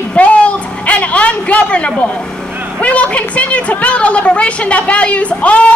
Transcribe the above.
Bold and ungovernable. We will continue to build a liberation that values all